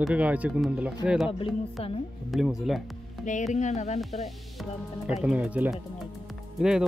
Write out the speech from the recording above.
ഇതൊക്കെ കായ്ച്ചേക്കുന്നുണ്ടല്ലോ. ഇതേതാ? Bubbly മൂസാണ്. Bubbly മൂസ് അല്ലേ? ലെയറിംഗ് ആണ്, അതാണ് ഇത്ര പെട്ടെന്ന് കായ്ച്ചല്ലേ? ഇതേതാ?